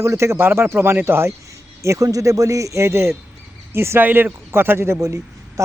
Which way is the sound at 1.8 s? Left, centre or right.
Right.